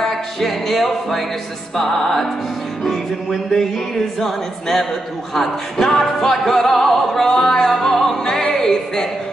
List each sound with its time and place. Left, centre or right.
0.0 s music: centre
8.2 s opera: centre
8.5 s a woman's voice: centre